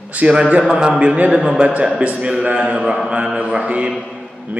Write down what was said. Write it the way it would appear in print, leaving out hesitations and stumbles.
Si raja mengambilnya dan membaca Bismillahirrahmanirrahim.